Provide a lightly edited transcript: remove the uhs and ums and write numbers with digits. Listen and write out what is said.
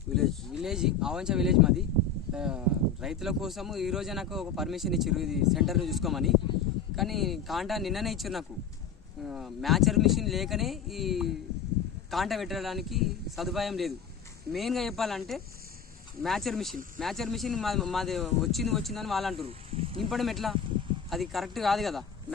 Village Avancha village మాది. రైతుల కోసము ఈరోజే నాకు ఒక పర్మిషన్ ఇచ్చారు, ఇది సెంటర్ను చూసుకోమని. కానీ కాంటా నిన్ననే ఇచ్చారు నాకు. మ్యాచర్ మిషన్ లేకనే ఈ కాంటా పెట్టడానికి సదుపాయం లేదు. మెయిన్గా చెప్పాలంటే మ్యాచర్ మిషన్ మాది వచ్చిందని వాళ్ళు అంటారు. నింపడం ఎట్లా? అది కరెక్ట్ కాదు కదా.